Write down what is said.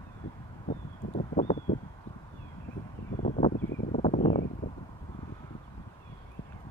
(no speech)